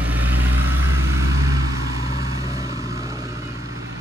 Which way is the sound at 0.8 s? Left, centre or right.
Right.